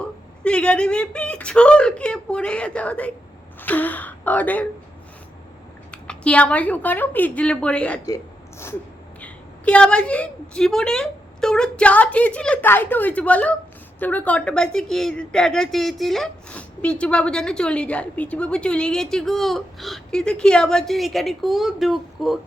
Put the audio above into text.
সেখানে মেয়ে পিছল খেয়ে পড়ে গেছে। আমাদের আমাদের কি আমার ওখানেও পিছলে পড়ে গেছে। কি আমার জীবনে তোমরা যা চেয়েছিলে তাই তো হয়েছে বলো। তোমরা কটা মাসে কি টাটা চেয়েছিলে? পিচুবাবু যেন চলে যায়, পিচুবাবু চলে গেছে গো। কিন্তু খেয়া মাসের এখানে খুব দুঃখ।